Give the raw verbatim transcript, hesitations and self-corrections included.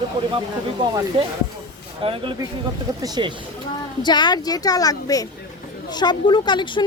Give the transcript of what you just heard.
পরিমাপ খুবই কম আছে, কারণ এগুলো বিক্রি করতে করতে শেষ। যার যেটা লাগবে সবগুলো কালেকশন।